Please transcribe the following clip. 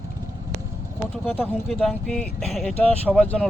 কটু কথা, হুমকি দামকি এটা সবার জন্য।